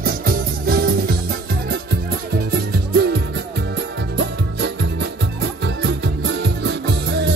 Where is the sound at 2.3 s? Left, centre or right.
Right.